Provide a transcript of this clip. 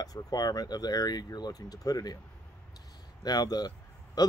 Requirement of the area you're looking to put it in. Now, the other